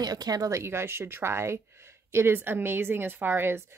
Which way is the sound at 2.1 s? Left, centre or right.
Right.